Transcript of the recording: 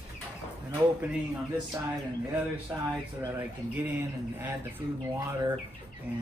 An opening on this side and the other side so that I can get in and add the food and water.